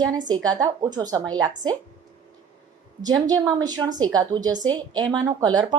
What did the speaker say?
શેકાતા ઓછો સમય લાગશે. જેમ જેમ આ મિશ્રણ શેકાતું જશે એમ આનો કલર પણ